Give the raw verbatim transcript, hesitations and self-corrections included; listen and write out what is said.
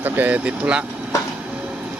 ถ้าแกติดธุระ